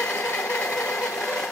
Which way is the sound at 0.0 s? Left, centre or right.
Left.